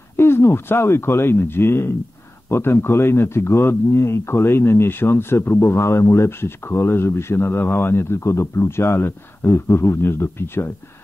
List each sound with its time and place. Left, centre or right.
0.1 s a man's voice: left